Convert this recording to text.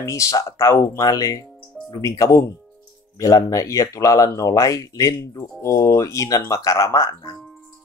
Misa' tau male lumingka bongi, belanna iatu lalan naolai lendu' inan makarama'na,